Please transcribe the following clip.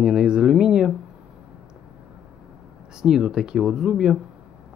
Из алюминия. Снизу такие вот зубья.